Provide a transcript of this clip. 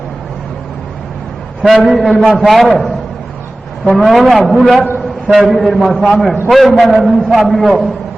ဆယ်ပြီးအိမ်မှာစားတယ်။ကျွန်တော်တို့ကအခုလည်းဆယ်ပြီးအိမ်မှာစားမယ်။ကိုယ့်အိမ်မှာလည်းမီးစားပြီးတော့။